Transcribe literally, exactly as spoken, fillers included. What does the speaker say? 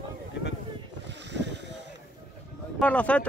Los centros.